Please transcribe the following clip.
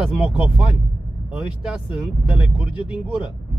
Sunt mocofani. Ăștia sunt de le curge din gură.